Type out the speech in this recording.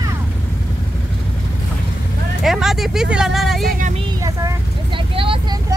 Es más difícil andar ahí. A mí, ya sabes. O sea, ¿qué vas a entrar?